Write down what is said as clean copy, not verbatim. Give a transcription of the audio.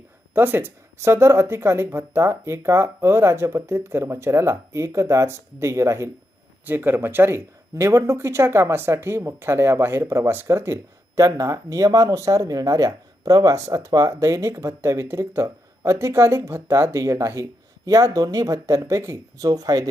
तसेच सदर अतिकालिक भत्ता एका अराजपत्रित कर्मचाऱ्याला एकदाच देय राहील. जे कर्मचारी निवडणुकीच्या कामासाठी मुख्यालयाबाहेर प्रवास करतील, त्यांना नियमानुसार मिळणाऱ्या प्रवास अथवा दैनिक भत्त्याव्यतिरिक्त अतिकालिक भत्ता देय नाही. या दोन्ही भत्त्यांपैकी जो फायदे.